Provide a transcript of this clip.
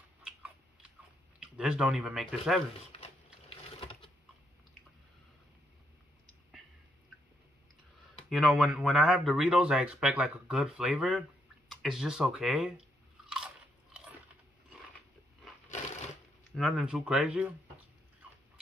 This don't even make the sevens. You know, when I have Doritos, I expect like a good flavor. It's just okay. Nothing too crazy.